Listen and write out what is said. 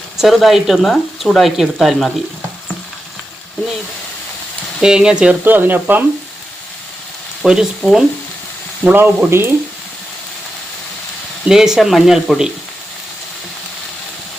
ചെറുതായിട്ടൊന്ന് ചൂടാക്കിയെടുത്താൽ മതി. ഇനി തേങ്ങ ചേർത്തു. അതിനൊപ്പം 1 സ്പൂൺ മുളക് പൊടി, ലേശം മഞ്ഞൾപ്പൊടി.